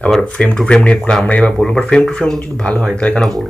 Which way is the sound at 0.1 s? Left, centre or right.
Centre.